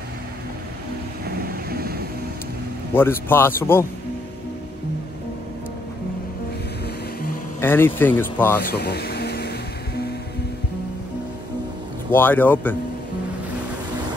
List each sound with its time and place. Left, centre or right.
1.2 s vehicle: right
2.9 s speech: centre
7.6 s speech: centre
8.5 s music: left
12.1 s speech: centre